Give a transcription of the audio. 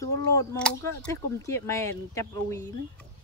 សួរលោតមកក៏ទេគុំជាមែនចាប់រុយណា។